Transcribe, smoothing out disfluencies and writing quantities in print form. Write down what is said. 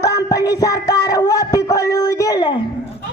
Company ಸರ್ಕಾರ ಒಪ್ಪಿಕೊಳ್ಳುವುದಿಲ್ಲ.